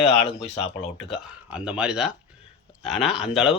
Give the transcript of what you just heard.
ஆளுங்க போய் சாப்பிடலாம் ஒட்டுக்கா, அந்த மாதிரி தான். ஆனால் அந்த அளவுக்கு.